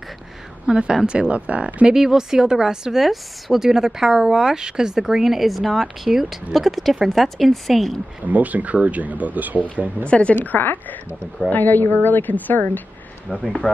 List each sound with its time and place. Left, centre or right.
0.7 s a woman's voice: centre
2.0 s a woman's voice: centre
8.2 s speech: right
10.0 s speech: left
10.3 s a woman's voice: left
13.3 s speech: centre